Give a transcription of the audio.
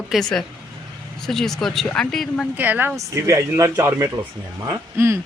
Okay sir. So చూసుకోవచ్చు. అంటే ఇది మనకి ఎలా వస్తుంది? ఇవి 5.5 నుంచి 6 మీటర్లు వస్తున్నాయమ్మా.